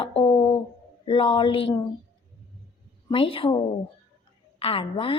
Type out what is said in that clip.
โอ ลอลิง ไม้โท อ่านว่า